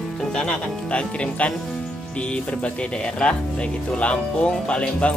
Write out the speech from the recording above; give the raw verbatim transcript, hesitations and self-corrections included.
Rencana akan kita kirimkan di berbagai daerah, baik itu Lampung, Palembang.